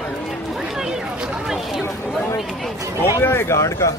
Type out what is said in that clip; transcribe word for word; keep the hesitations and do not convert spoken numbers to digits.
हो गया ये गार्ड का।